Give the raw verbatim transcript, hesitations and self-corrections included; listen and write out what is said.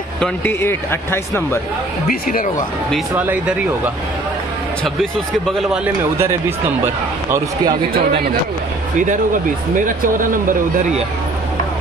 Twenty eight अट्ठाईस number. बीस किधर होगा? बीस वाला इधर ही होगा। छब्बीस उसके बगल वाले में, उधर है बीस नंबर, और उसके आगे चौदह नंबर इधर होगा बीस। मेरा चौदह नंबर है, उधर ही है।